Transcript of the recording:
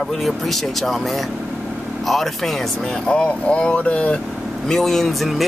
I really appreciate y'all, man. All the fans, man. All the millions and millions.